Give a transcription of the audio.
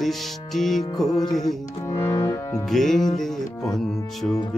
সৃষ্টি করে গেলে পঞ্চ।